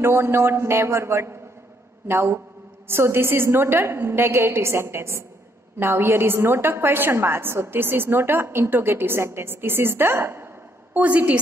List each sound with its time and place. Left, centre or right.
0.0 s a woman's voice: right